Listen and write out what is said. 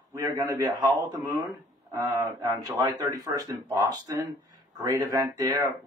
We are going to be at Howl at the Moon on July 31st in Boston. Great event there.